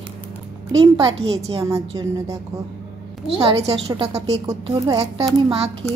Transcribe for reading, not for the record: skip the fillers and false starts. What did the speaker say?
Cream পাঠিয়েছে আমার জন্য, দেখো 450 টাকা পে করতে হলো। একটা আমি মাখি।